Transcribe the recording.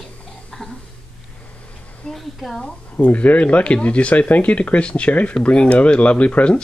Get that, huh? There we go. You're very lucky. Did you say thank you to Chris and Sherry for bringing over lovely presents?